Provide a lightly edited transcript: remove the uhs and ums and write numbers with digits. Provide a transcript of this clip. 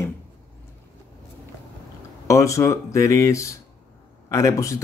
Also, there is a repository.